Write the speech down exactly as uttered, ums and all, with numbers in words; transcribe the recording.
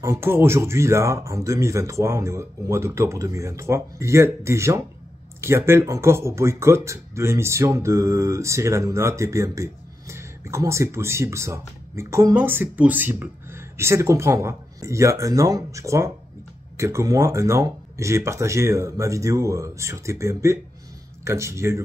Encore aujourd'hui, là, en deux mille vingt-trois, on est au mois d'octobre deux mille vingt-trois, il y a des gens qui appellent encore au boycott de l'émission de Cyril Hanouna, T P M P. Mais comment c'est possible ça? Mais comment c'est possible? J'essaie de comprendre. Hein. Il y a un an, je crois, quelques mois, un an, j'ai partagé ma vidéo sur T P M P quand il y a eu le